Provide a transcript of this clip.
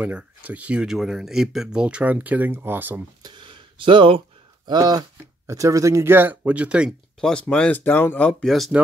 Winner. It's a huge winner. An 8-bit Voltron kitting, awesome. So, that's everything you get. What'd you think? Plus, minus, down, up, yes, no.